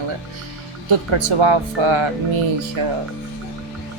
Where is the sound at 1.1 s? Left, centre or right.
Right.